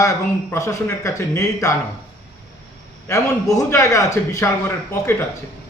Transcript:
এবং প্রশাসনের কাছে নেই তা নয়। এমন বহু জায়গা আছে, বিশালগড়ের পকেট আছে।